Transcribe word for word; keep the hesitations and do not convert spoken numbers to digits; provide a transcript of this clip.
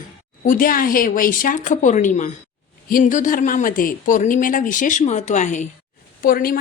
उद्या आहे वैशाख पौर्णिमा. हिंदू धर्मामध्ये पौर्णिमेला विशेष महत्त्व आहे. पौर्णिमा.